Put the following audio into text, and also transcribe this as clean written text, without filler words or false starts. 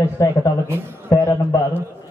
ᱥᱴᱨᱟᱭᱤᱠ ᱦᱟᱛᱟᱣ ᱞᱟᱹᱜᱤᱫ 13 ᱱᱚᱢᱵᱚᱨ᱾